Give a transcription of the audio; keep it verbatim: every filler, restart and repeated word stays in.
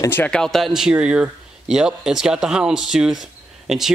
And check out that interior. Yep, it's got the houndstooth. Interior.